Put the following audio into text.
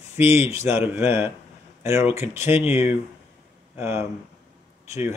feeds that event, and it will continue to